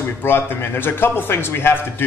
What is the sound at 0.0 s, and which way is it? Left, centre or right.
A man's voice, left.